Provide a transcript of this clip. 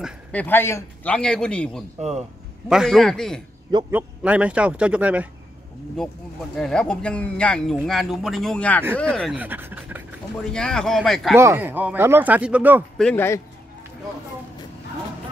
ไปไผ่หลังใหญ่กว่านี้พุ่น เออ ไปลุง ยกได้ไหมเจ้า เจ้ายกได้ไหม ผมยกบ่ได้แล้ว ผมยังย่างอยู่งานอยู่ บ่ได้ยกยากเด้อนี่ ผมบ่ได้ยาก เขาเอาไม้กาด บ่ นี่ เขาเอาไม้ เอาลองสาธิตเบิ่งดู เป็นยังไง